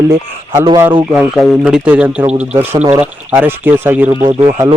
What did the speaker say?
ಹಲವಾರು ನಡೀತಾ ಇದೆ ಅಂತ ಹೇಳ್ಬೋದು. ದರ್ಶನ್ ಅವರ ಅರೆಸ್ಟ್ ಕೇಸ್ ಆಗಿರ್ಬೋದು, ಹಲವು.